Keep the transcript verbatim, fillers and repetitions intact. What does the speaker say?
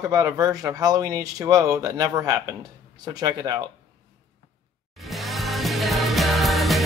About a version of Halloween H two O that never happened. So check it out.